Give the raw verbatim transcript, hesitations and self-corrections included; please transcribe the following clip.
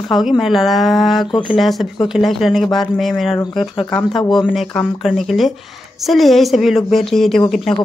खाओगी। मैं लाला को खिलाया, सभी को खिलाया। खिलाने के बाद मैं मेरा रूम का थोड़ा काम था, वो मैंने काम करने के लिए चलिए यही सभी लोग बैठ रही है। देखो कितना।